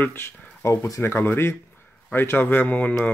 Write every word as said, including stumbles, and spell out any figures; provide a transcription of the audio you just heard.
Dulci, au puține calorii. Aici avem un.